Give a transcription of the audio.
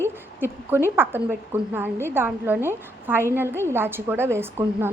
తిప్పుకొని పక్కన పెట్టుకుంటున్నాను అండి. దాంట్లోనే ఫైనల్గా ఇలాచి కూడా వేసుకుంటున్నాను.